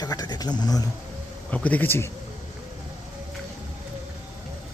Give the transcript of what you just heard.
টাকাটা দেখলাম, মনে হলো কাউকে দেখেছি।